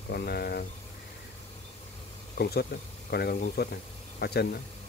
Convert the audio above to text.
Còn công suất đó, con này còn công suất này, ba chân đó.